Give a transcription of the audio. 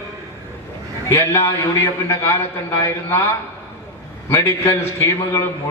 എല്ലാ UDFന്റെ കാലത്തുണ്ടായിരുന്ന മെഡിക്കൽ സ്കീമുകൾ.